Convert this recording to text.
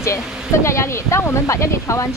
增加压力。当我们把压力调完。